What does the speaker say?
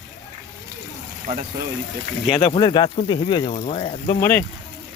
পাটা সরে ওই দিকটা একটু। গাঁদা ফুলের গাছ কিন্তু হেভি আছে আমার, একদম মানে।